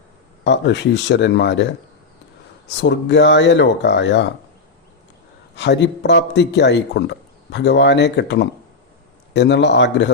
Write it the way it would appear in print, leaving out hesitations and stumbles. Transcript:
ആ ഋഷീശ്വരന്മാർ സ്വർഗായ ലോകായ ഹരിപ്രാപ്തിക്കായിക്കൊണ്ട് ഭഗവാനെ കിട്ടണം എന്നുള്ള ആഗ്രഹ.